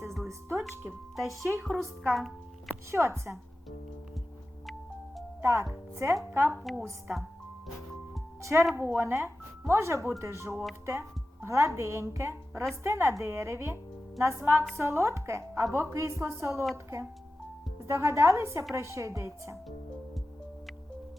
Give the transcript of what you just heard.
З листочків та ще й хрустка. Що це? Так, це капуста. Червоне, може бути жовте, гладеньке, росте на дереві, на смак солодке або кисло-солодке. Здогадалися, про що йдеться?